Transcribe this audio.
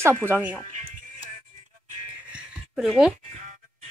보장해요. 그리고.